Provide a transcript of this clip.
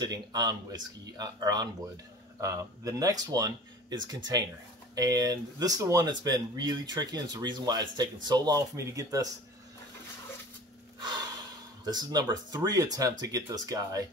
Sitting on whiskey or on wood. The next one is container. And this is the one that's been really tricky, and it's the reason why it's taken so long for me to get this. This is number 3 attempt to get this guy.